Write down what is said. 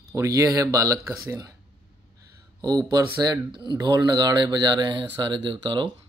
और ये है बालक का सीन। और ऊपर से ढोल नगाड़े बजा रहे हैं सारे देवता लोग।